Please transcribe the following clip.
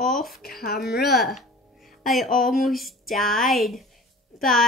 Off camera, I almost died by